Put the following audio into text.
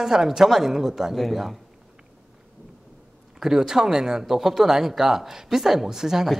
사람이 저만 있는 것도 아니고요. 네. 그리고 처음에는 또 겁도 나니까 비싸게 못 쓰잖아요.